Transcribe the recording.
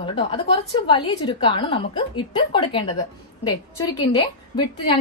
കേട്ടോ. അത് കുറച്ച് വലിയ ചുരുക്കാണ് നമുക്ക് ഇട്ട് കൊടുക്കേണ്ടത്. ദേ ചുരുക്കിന്റെ വിട്ട് ഞാൻ